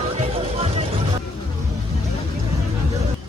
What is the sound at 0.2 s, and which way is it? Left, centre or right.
Music, centre.